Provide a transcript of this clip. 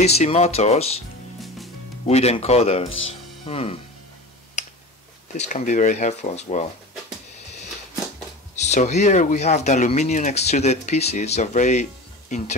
DC motors with encoders. This can be very helpful as well. So here we have the aluminium extruded pieces of very